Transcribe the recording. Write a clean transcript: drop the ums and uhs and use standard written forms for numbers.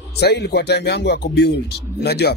Sasa hii ilikuwa time yangu ya kubuild, unajua.